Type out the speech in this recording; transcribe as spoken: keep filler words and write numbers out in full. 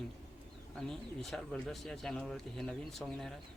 आणि विशाल ब्रदर्स या चॅनलवरती हे नवीन सॉन्ग येणार आहे.